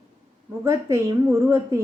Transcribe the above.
முகத்தையும் உருவத்தையும்.